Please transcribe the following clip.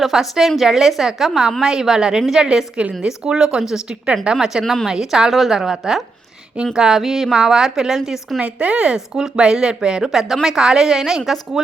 First time జడలేసాక మా అమ్మాయి ఇవాళ 2 జడలు వేసుకెళ్ళింది. స్కూల్లో కొంచెం స్ట్రిక్ట్ అంట మా చిన్నమ్మాయి, చాలా రోజుల తర్వాత. ఇంకా అవి మా వారు పిల్లల్ని తీసుకుని అయితే స్కూల్కి బయలుదేరిపోయారు. పెద్దమ్మాయి కాలేజ్ అయినా ఇంకా స్కూల్.